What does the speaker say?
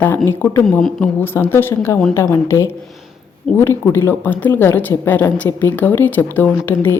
నీ కుటుంబం నువ్వు సంతోషంగా ఉంటావంటే ఊరి గుడిలో పంతులు గారు చెప్పారు అని చెప్పి గౌరీ చెప్తూ ఉంటుంది.